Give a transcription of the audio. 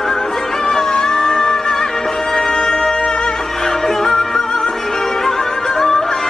몇 번이라도.